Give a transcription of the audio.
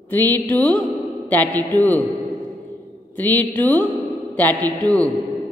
3 2 32. 3 2 32.